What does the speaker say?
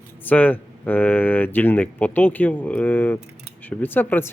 Це дільник потоків, щоб і це працювало.